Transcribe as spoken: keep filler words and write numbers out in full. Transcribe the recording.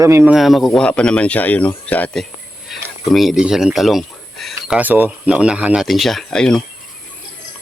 May mga makukuha pa naman siya, ayun oh, sa ate. Humingi din siya ng talong. Kaso, naunahan natin siya. Ayun oh.